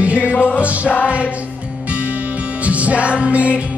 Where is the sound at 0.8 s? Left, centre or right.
Left.